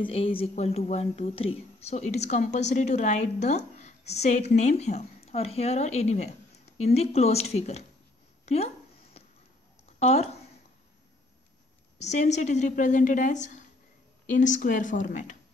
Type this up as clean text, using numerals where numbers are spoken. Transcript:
A is equal to 1, 2, 3. So it is compulsory to write the set name here or here or anywhere in the closed figure. Clear? Or same set is represented as in square format.